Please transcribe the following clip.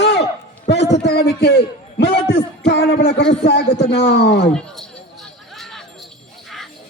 ప్రస్తుతానికి మొదటి స్థానంలో కొనసాగుతున్నాయి.